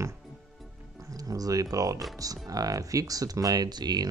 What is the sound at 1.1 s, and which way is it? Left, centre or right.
Speech, right.